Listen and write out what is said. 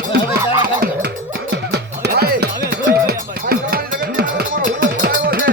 ભાઈ, આજ તમારી જગતની અંદર તમારો હુરો આવ્યો છે.